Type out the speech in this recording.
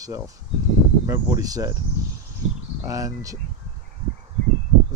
Yourself. Remember what he said. And